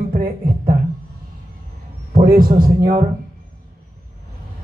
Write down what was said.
Siempre está. Por eso, Señor,